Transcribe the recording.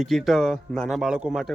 Ticket નાના બાળકો માટે.